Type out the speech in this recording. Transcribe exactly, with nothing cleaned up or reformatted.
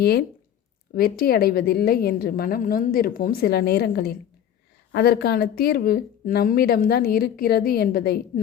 ஏன் வெற்றி அடைவதில்லை என்று மனம் நொந்திருப்போம் சில நேரங்களில். அதற்கான தீர்வு நம்மிடம்தான் இருக்கிறது என்பதை.